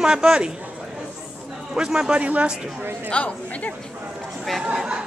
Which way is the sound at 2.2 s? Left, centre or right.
Right.